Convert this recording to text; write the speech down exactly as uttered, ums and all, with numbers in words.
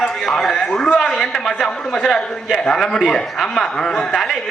ஆனா சொல்லுவாங்க, எந்த மச அம்புட்டு மசரா இருக்குதுங்க. தலைமுடிய. ஆமா, உன் தலை.